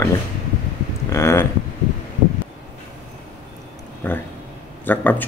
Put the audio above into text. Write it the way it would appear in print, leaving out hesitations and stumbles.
Nhé. Đấy. Đây, rắc bắp.